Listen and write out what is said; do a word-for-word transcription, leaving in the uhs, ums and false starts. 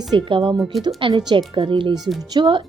શેકાવા મૂક્યું હતું, એને ચેક કરી લઈશું. જો.